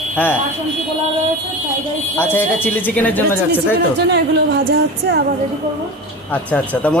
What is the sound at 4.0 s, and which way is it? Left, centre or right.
Speech, right.